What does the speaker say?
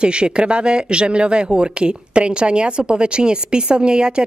Krvavé žemľové húrky. Trenčania sú poväčšine spisovne.